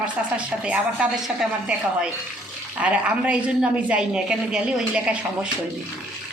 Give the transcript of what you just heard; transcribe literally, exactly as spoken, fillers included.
আমার চাচার সাথে, আবার তাদের সাথে আমার দেখা হয়। আর আমরা এই জন্য আমি যাই না, কেন গেলে ওই এলাকায় সমস্যা হইবে।